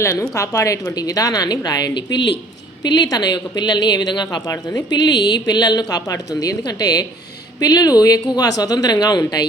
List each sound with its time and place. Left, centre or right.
0.0 s a woman's voice: left